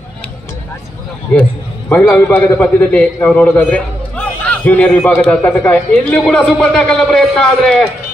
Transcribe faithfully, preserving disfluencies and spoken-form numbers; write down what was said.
S, ಮಹಿಳಾ ವಿಭಾಗದ ಪಂದ್ಯದಲ್ಲಿ ನಾವು ನೋಡೋದಾದ್ರೆ ಜೂನಿಯರ್ ವಿಭಾಗದ ತಂಡಕ ಇಲ್ಲಿ ಕೂಡ ಸೂಪರ್ ಟ್ಯಾಕಲ್ ಪ್ರಯತ್ನ, ಆದ್ರೆ.